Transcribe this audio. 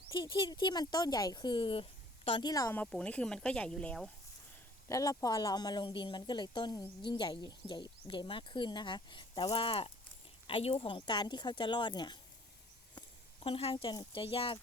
ที่มันต้นใหญ่คือตอนที่เราเอามาปลูกนี่คือมันก็ใหญ่อยู่แล้ว แล้วเราพอเราเอามาลงดินมันก็เลยต้นยิ่งใหญ่ใหญ่ใหญ่มากขึ้นนะคะ แต่ว่า อายุของการที่เขาจะรอดเนี่ย ค่อนข้างจะยาก